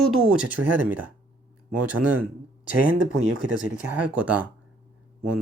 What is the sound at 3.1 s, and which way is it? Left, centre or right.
Speech, right.